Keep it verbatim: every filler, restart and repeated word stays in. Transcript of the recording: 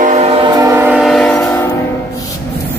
(no speech)